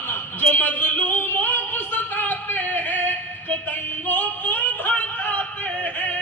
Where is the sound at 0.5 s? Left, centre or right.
Left.